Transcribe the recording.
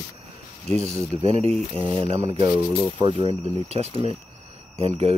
Jesus' divinity, and I'm going to go a little further into the New Testament and go